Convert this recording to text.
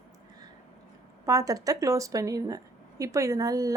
பாத்திரத்தை க்ளோஸ் பண்ணிடுங்க. இப்போ இது நல்லா